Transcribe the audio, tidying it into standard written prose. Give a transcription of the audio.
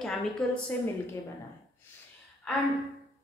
Chemical से मिलके बना है। एंड।